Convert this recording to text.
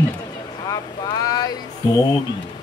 Rapaz. Tome.